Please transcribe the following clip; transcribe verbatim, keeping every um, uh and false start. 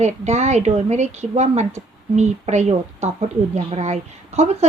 ร็จได้โดยไม่ได้คิดว่ามันจะมีประโยชน์ต่อคนอื่นอย่างไร เขาไม่เคย